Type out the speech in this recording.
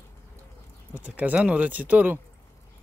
Uite, cazanul, răcitorul.